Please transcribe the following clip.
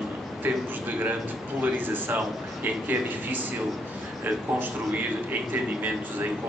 Tempos de grande polarização em que é difícil construir entendimentos em